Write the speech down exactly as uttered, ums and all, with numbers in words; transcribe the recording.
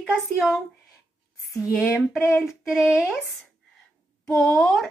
Siempre el tres por